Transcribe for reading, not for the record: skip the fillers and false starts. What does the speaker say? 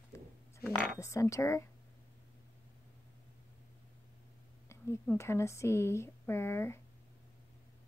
So we have the center, and you can kind of see where